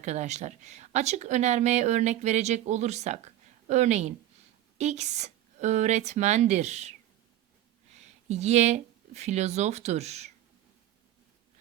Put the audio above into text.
Arkadaşlar. Açık önermeye örnek verecek olursak, örneğin X öğretmendir. Y filozoftur.